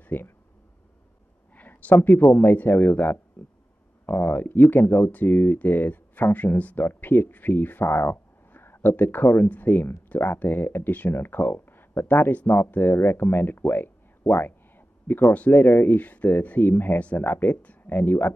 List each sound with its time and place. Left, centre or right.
0.0 s speech: left
1.5 s a sound: left
2.0 s speech: left
17.9 s speech: left